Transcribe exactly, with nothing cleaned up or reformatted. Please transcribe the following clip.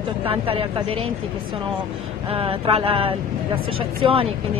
Ottanta realtà aderenti che sono eh, tra la, le associazioni, quindi.